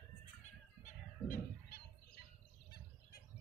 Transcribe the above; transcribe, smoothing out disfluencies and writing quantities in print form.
(no speech)